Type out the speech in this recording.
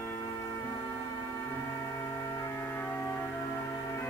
(no speech)